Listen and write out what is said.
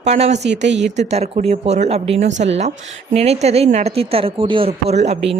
பணவசியத்தை ஈர்த்து தரக்கூடிய பொருள் அப்படின்னு சொல்லலாம். நினைத்ததை நடத்தி தரக்கூடிய ஒரு பொருள் அப்படின்னு.